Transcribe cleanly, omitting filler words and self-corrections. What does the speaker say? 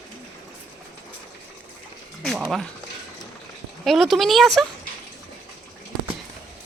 বাবা, এগুলো তুমি নিয়ে আসো।